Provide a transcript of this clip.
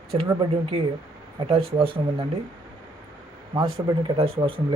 Children బెడ్రూమ్కి attach washroom ఉందండి. Master బెడ్రూమ్కి అటాచ్ వాష్రూమ్.